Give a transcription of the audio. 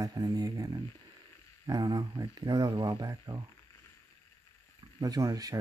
Enemy again, and I don't know, like, that was a while back though. I just wanted to share.